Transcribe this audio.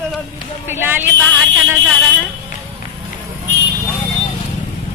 फिलहाल ये बाहर का नज़ारा है।